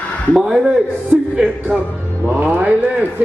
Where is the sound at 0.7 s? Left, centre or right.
Centre.